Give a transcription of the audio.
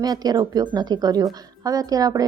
મેં અત્યારે ઉપયોગ નથી કર્યો. હવે અત્યારે આપણે.